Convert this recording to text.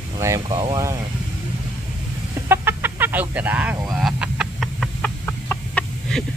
Hôm nay em khổ quá. Út trà đá không à.